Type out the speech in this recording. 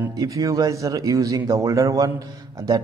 If you guys are using the older one, that